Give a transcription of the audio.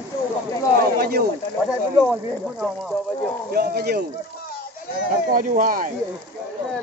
Cok baju. Cok baju. Cok baju. Aku aju hai.